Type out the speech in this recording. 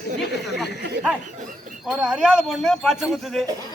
ஒரு அறியாத பொண்ணு பச்சை குத்துது.